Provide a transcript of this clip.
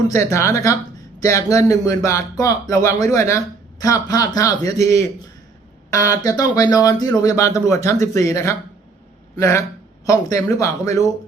คุณเศรษฐานะครับ แจกเงิน 10,000 บาทก็ระวังไว้ด้วยนะ ถ้าพลาดท่าเสียที อาจจะต้องไปนอนที่โรงพยาบาลตำรวจชั้น 14 นะครับ นะฮะห้องเต็มหรือเปล่าก็ไม่รู้